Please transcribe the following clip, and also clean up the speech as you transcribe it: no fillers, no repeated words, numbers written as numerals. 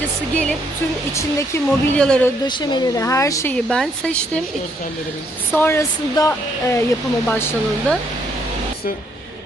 Gelip tüm içindeki mobilyaları, döşemeleri, her şeyi ben seçtim. Sonrasında yapımı başlanıldı.